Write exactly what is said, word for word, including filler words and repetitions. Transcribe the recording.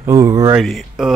Alrighty. Uh,